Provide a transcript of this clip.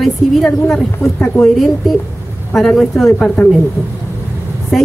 Recibir alguna respuesta coherente para nuestro departamento.